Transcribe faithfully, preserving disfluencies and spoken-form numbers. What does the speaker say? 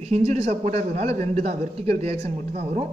ஹிஞ்சுடு சப்போர்ட்டாக இருக்கிறதுனால ரெண்டு தான், வெர்டிக்கல் ரியாக்ஷன் மட்டும் தான் வரும்.